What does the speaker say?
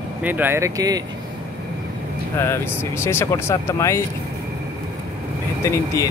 මේ ඩ්‍රයර් එකේ විශේෂ කොටසක් තමයි මෙතනින් තියෙන්නේ.